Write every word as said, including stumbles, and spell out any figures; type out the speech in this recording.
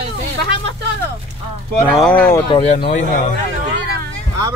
Bajamos todo. No, todavía no, hija.